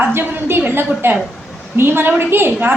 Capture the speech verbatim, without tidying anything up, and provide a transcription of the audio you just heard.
రాజ్యము నుండి వెళ్ళగొట్టావు. నీ మనవడికే.